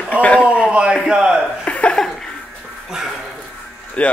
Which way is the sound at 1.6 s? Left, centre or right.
Left.